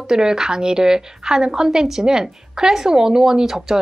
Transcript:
들을 강의를 하는 컨텐츠는 클래스 101이 적절할.